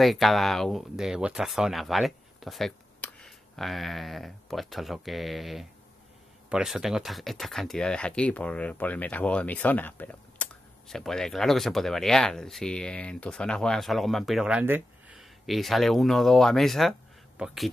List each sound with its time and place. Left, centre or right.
0.0 s speech: centre